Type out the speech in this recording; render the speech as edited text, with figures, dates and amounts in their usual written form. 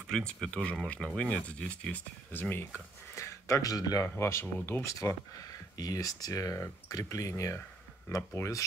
В принципе, тоже можно вынять. Здесь есть змейка. Также для вашего удобства есть крепление на пояс.